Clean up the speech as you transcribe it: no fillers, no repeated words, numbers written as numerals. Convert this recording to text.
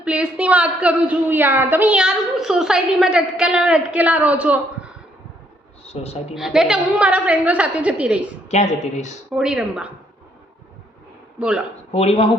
પ્લેસની વાત કરું છું યાર. તમે યાર શું સોસાયટીમાં જ અટકેલા ને અટકેલા રહો છો? સોસાયટીમાં. નહીં તો હું મારા ફ્રેન્ડો સાથે જતી રહીશ. ક્યાં જતી રહીશ? હોળી રમવા, બોલો. હોળીમાં હું.